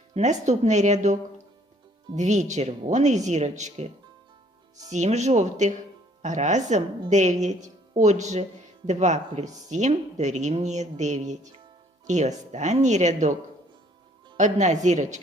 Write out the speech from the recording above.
Наступний рядок. Дві червоних зірочки, 7 жовтих, а разом 9. Отже, 2 плюс 7 дорівнює 9. І останній рядок. Одна зірочка.